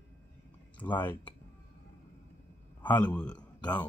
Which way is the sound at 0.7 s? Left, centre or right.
Centre.